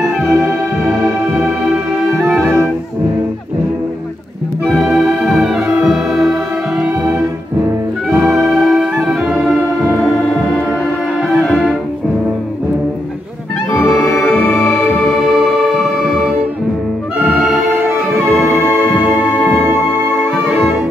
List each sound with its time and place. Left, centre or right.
0.3 s music: right
4.9 s music: centre
6.8 s music: centre
9.3 s organ: centre
13.8 s music: centre
15.3 s music: centre
18.5 s music: right